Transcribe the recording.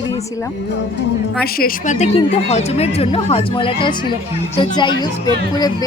দিয়েছিলাম। আর শেষ পাতে কিন্তু হজমের জন্য হজমলাটাও ছিল। তো যাই হোক, পেট পুরে।